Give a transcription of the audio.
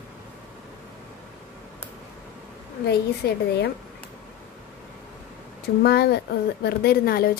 നല്ല ഈസി ആയിട്ട് ചെയ്യാം. ചുമ്മാ വെറുതെ ഇരുന്ന് ആലോചിച്ച്.